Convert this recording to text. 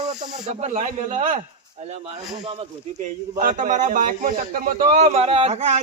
જબ્બર લાઈ મેલે હે. અલ્યા, મારે શું કામ ધોતી પહેરી ગયું? આ તમારા બાઇકમાં ટક્કરમાં તો મારા. કાકા.